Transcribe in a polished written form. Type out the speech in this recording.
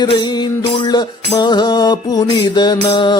நிறைந்துள்ள மகா புனித.